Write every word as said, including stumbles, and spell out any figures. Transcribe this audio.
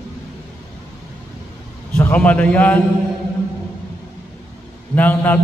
Sa kamalayan ng.